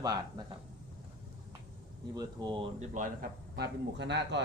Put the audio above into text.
บาทนะครับ มีเบอร์โทรเรียบร้อยนะครับ มาเป็นหมู่คณะก็